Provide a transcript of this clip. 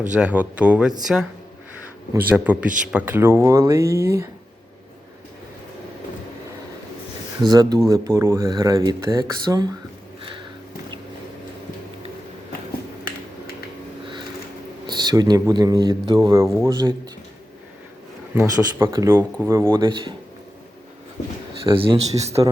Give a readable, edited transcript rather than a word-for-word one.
Вже готовиться. Вже попідшпакльовували її. Задули пороги гравітексом. Сьогодні будемо її довивозити. Нашу шпакльовку виводить. Ще з іншої сторони.